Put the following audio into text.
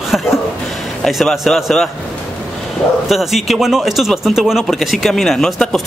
Ahí se va, se va, se va. Entonces así, qué bueno, esto es bastante bueno porque así camina, no está acostumbrado.